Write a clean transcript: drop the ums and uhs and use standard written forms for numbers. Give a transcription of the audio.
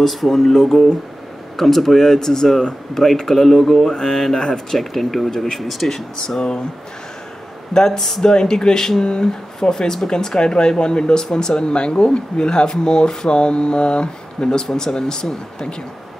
Phone logo comes up here. It is a bright color logo, and I have checked into Jogeshwari station. So that's the integration for Facebook and SkyDrive on Windows Phone 7 Mango. We'll have more from Windows Phone 7 soon. Thank you.